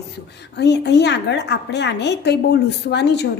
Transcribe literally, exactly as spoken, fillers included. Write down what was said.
અહીં અહીં આગળ આપણે આને કંઈ બહુ લૂસવાની જરૂર.